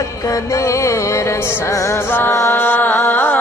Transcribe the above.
तकदीर सवार।